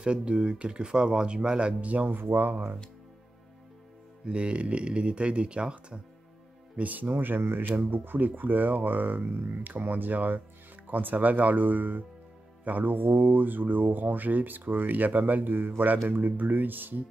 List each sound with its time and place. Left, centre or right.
0.0 s speech: right
2.0 s speech: right
4.3 s speech: right
6.8 s speech: right
7.1 s speech: right